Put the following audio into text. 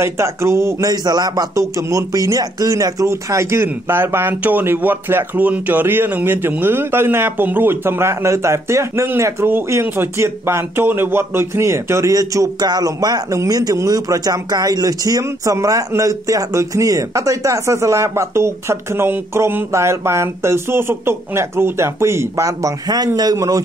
តីតគ្រូនៃសាលាបាក់ទូកចំនួន2នាក់ គឺអ្នកគ្រូថៃយឿន ដែលបានចូលនិវត្តន៍ធ្លាក់ខ្លួនជរានិងមានជំងឺទៅណាពុំរួច សម្រាកនៅតែផ្ទះ និងអ្នកគ្រូអៀងសុជាតិ បានចូលនិវត្តន៍ដូចគ្នា ជរាជួបការលំបាកនិងមានជំងឺប្រចាំកាយលើសឈាម សម្រាកនៅផ្ទះដូចគ្នា។ អតីតសិស្សសាលាបាក់ទូកស្ថិតក្នុងក្រុមដែលបានទៅសួរសុខទុក្ខអ្នកគ្រូទាំងពីរ បានបង្ហាញនៅមនោ